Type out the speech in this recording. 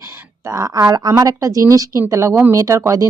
তা আর আমার একটা জিনিস কিনতে লাগবো, মেয়েটার কয়দিন।